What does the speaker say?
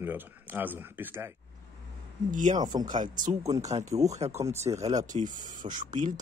Wird. Also, bis gleich. Ja, vom Kalkzug und Kalkgeruch her kommt sie relativ verspielt.